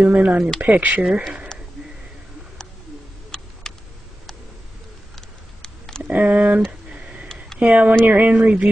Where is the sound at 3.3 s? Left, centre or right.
Centre.